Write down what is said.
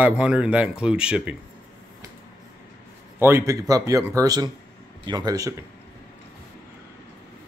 500, and that includes shipping. Or you pick your puppy up in person, you don't pay the shipping.